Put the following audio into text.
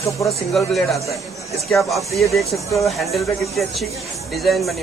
तो पूरा single blade आता है। इसके आप ये देख सकते हो हैंडल पे कितनी अच्छी डिजाइन बनी।